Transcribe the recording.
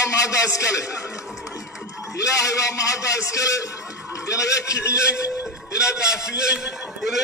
Mahaddaa iskale, Ilaahay baa mahaddaa iskale, inaga kiciyey, ina dhaafiyey.